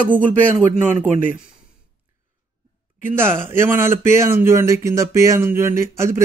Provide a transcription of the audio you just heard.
Google pay అని కొట్టినాం అనుకోండి, కింద ఏమనాలి, పే అని ఉంది చూడండి, కింద పే అని ఉంది చూడండి, అది.